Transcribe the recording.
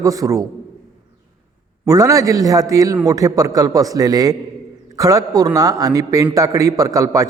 सुरू. बुलढाणा जिल्ह्यातील मोठे प्रकल्प असलेले खडकपूर्णा आणि पेनटाकळी प्रकल्पाचे.